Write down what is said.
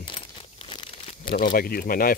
I don't know if I could use my knife.